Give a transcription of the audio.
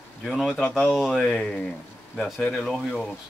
Yo no he tratado de hacer elogios.